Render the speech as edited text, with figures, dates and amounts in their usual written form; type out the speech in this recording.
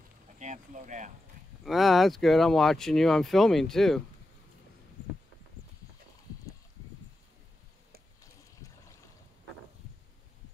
I can't slow down. Ah, that's good. I'm watching you. I'm filming too.